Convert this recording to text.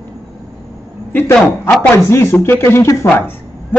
Então, após isso, o que que a gente faz?